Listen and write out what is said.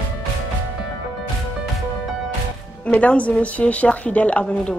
Mesdames et messieurs, chers fidèles abonnés de